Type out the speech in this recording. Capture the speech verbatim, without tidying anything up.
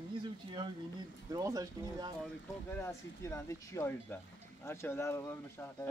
نیزو چی هم بینی درستش کنی. کارکو غیر از سیتی رنده چی آیرده؟ هر چه در ران بشه.